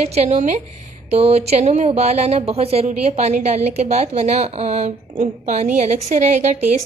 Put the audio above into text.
चनों में। तो चनों में उबाल आना बहुत ज़रूरी है पानी डालने के बाद, वरना पानी अलग से रहेगा, टेस्ट।